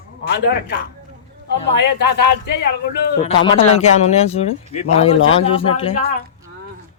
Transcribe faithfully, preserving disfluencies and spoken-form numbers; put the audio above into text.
ఆంధ్రక్క అమ్మాయి తాత అంటే ఎలాగుండు. టమాటాలు ఇంకేమైనా ఉన్నాయని చూడు, మనం ఈ లోన్ చూసినట్లే.